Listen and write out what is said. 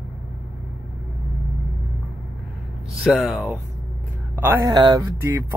So, I have deep.